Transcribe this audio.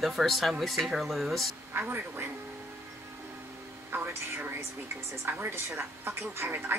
The first time we see her lose. I wanted to win. I wanted to hammer his weaknesses. I wanted to show that fucking pirate that I